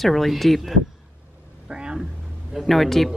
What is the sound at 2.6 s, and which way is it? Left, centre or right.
Speech, centre.